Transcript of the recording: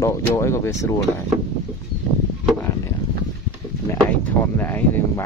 ដកយកអីក៏វាស្រួលដែរបាទនេះអ្នកឯងថតអ្នកឯងរៀង។